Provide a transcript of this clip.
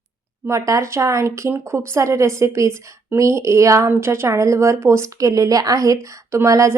मटारच्या आणखीन खूप सारे रेसिपीज मी या आमच्या चॅनलवर पोस्ट केलेल्या आहेत. तुम्हाला जर